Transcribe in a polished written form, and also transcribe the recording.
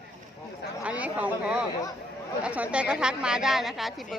อันนี้ของพ่อถ้าสนใจก็ทักมาได้นะคะ ที่เบอร์